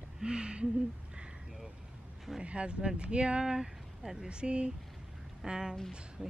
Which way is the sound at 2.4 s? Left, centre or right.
Right.